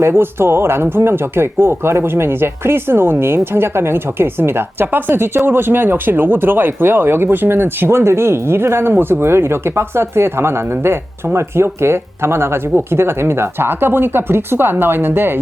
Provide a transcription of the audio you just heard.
레고스토어라는 품명 적혀 있고, 그 아래 보시면 이제 크리스 노우님 창작가명이 적혀 있습니다. 자, 박스 뒤쪽을 보시면 역시 로고 들어가 있고요. 여기 보시면은 직원들이 일을 하는 모습을 이렇게 박스 아트에 담아놨는데 정말 귀엽게 담아놔가지고 기대가 됩니다. 자, 아까 보니까 브릭수가 안 나와 있는데